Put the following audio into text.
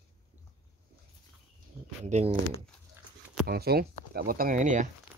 Mending langsung kita potong yang ini ya.